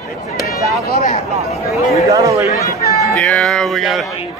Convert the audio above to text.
We gotta leave. Yeah, we gotta.